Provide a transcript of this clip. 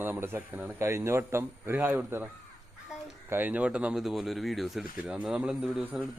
നമ്മുടെ ചെക്കനാണ്. കഴിഞ്ഞ വട്ടം ഒരു ഹായ് കൊടുത്തരാ. കഴിഞ്ഞ വട്ടം നമ്മൾ ഇതുപോലെ ഒരു വീഡിയോസ് എടുത്തിരുന്നു. അന്ന് നമ്മൾ എന്ത് വീഡിയോസാണ്?